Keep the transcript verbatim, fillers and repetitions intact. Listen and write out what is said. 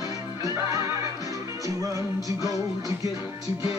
To run, to go, to get, to get.